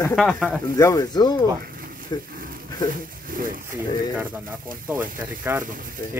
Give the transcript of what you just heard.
Ya me subo. Pues sí, Ricardo anda con todo este Ricardo. Sí.